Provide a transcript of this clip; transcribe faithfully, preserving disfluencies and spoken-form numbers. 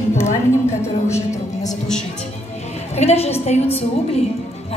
Пламенем, которое уже трудно затушить. Когда же остаются угли,